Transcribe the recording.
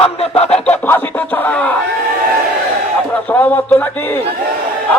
নেতাদেরকে ফাঁসিতে চড়া। আপনারা সহমত তো নাকি?